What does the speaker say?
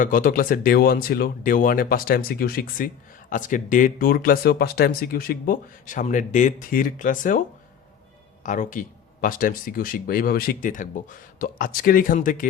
গত ক্লাসে ডে 1 ছিল, ডে 1-এ 5টা এমসিকিউ শিখছি। আজকে ডে 2-র ক্লাসেও 5টা এমসিকিউ শিখবো, সামনে ডে 3-র ক্লাসেও আরও কি 5টা এমসিকিউ শিখবো। এইভাবে শিখতেই থাকবো। তো আজকের এখান থেকে।